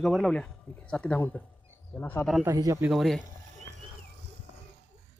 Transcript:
गवारी लावल्या एक 7 ते 10 गुंठ. त्याला साधारणतः ही जी आपली गवारी आहे.